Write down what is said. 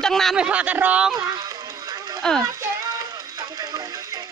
ตั้งนานไม่พากันร้อง เออ